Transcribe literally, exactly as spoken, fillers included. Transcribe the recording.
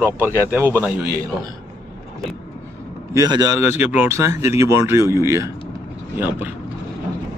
Proper कहते हैं, वो बनाई हुई है इन्होंने। ये हजार गज के प्लॉट्स हैं जिनकी बाउंड्री हुई हुई है यहाँ पर।